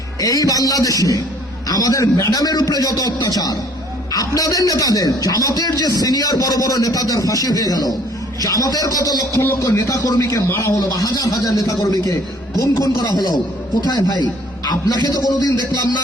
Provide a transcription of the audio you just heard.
এই বাংলাদেশে আমাদের ম্যাডামের উপরে যত অত্যাচার, আপনাদের নেতাদের, জামাতের যে সিনিয়র বড় বড় নেতাদের ফাঁসি হয়ে গেল, জামাতের কত লক্ষ লক্ষ নেতাকর্মীকে মারা হলো বা হাজার হাজার নেতাকর্মীকে গুম খুন করা হলো, কোথায় ভাই? আপনাকে তো কোনোদিন দেখলাম না।